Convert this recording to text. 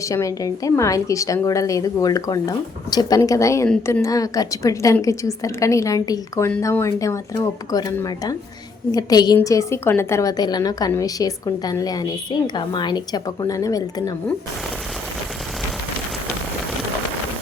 విషయం ఏంటంటే మా ఆయనకి ఇష్టం కూడా లేదు గోల్డ్ కొనడం. చెప్పాను కదా, ఎంతున్నా ఖర్చు పెట్టడానికి చూస్తారు, కానీ ఇలాంటి కొందాం అంటే మాత్రం ఒప్పుకోరనమాట. ఇంకా తెగించేసి కొన్న తర్వాత ఎలానో కన్విన్స్ చేసుకుంటానులే అనేసి ఇంకా మా ఆయనకి చెప్పకుండానే వెళ్తున్నాము.